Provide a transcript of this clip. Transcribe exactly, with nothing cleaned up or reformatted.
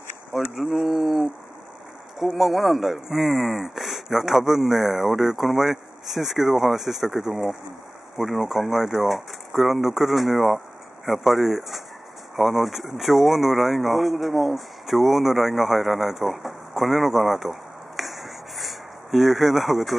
あいつの子孫なんだよ。うん。いや、多分ね、俺この前しんすけでお話ししたけども、うん、俺の考えではグラウンド来るにはやっぱりあの女王のラインが女王のラインが入らないと来ねえのかなというふうなこと。